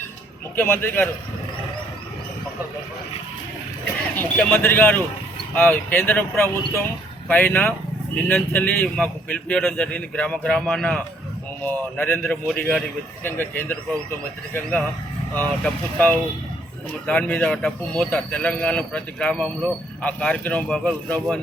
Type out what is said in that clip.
ముఖ్యమంత్రి గారు కేంద్ర ప్రభుత్వం పైన నిన్నంచలి మాకు పిలిపివ్వడం జరిగింది. గ్రామ గ్రామాన నరేంద్ర మోడీ గారి వ్యతిరేకంగా, కేంద్ర ప్రభుత్వం వ్యతిరేకంగా డప్పు సావు, దాని మీద డప్పు మూత తెలంగాణ ప్రతి గ్రామంలో ఆ కార్యక్రమం బాగా హుజురాబాద్.